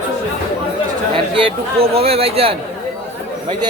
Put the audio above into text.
আর কি একটু কম হবে ভাইজান? ভাইজান।